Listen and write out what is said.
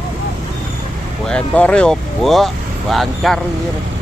Bentore obok, bancar iki.